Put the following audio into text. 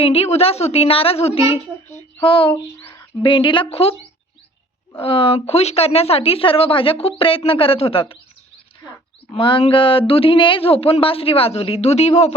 भेंडी उदास होती, नाराज होती. हो, भेंडीला खूप खुश करण्यासाठी सर्व भाज्या खूप प्रयत्न करत होतात. मग दुधीने झोपून बासरी वाजवली. दुधी भोपळा.